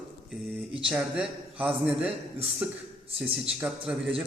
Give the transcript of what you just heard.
İçeride haznede ıslık sesi çıkarttırabilecek.